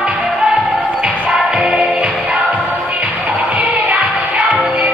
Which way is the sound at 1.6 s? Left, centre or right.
Centre.